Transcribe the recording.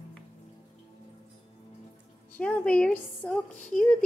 Shelby, you're so cute.